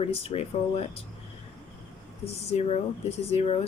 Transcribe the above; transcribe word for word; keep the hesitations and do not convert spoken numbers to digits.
Pretty straightforward. This is zero, this is zero.